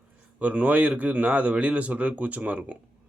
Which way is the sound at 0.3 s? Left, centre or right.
Right.